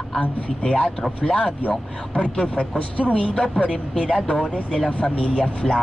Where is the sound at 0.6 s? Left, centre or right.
Left.